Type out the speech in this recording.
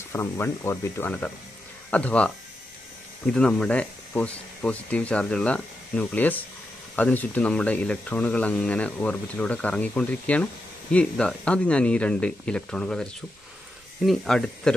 From one orbit to another. അഥവാ ഇത് നമ്മുടെ പോസിറ്റീവ് ചാർജുള്ള ന്യൂക്ലിയസ്, അതിനു ചുറ്റും നമ്മുടെ ഇലക്ട്രോണുകൾ അങ്ങനെ ഓർബിറ്റിലൂടെ കറങ്ങിക്കൊണ്ടിരിക്കുകയാണ്. ഇതാ ആദ്യം ഞാൻ ഈ രണ്ട് ഇലക്ട്രോണുകൾ വരച്ചു. ഇനി അടുത്ത